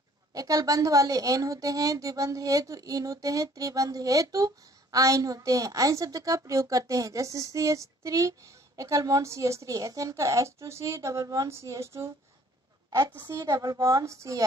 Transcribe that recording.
एकल बंध वाले एन होते हैं, द्विबंध हेतु इन होते हैं, त्रिबंध हेतु आइन होते हैं। आइन शब्द का प्रयोग करते हैं, जैसे CH3 एकल bond CH3, ethane का H2C double bond CH2 HC double bond Cl।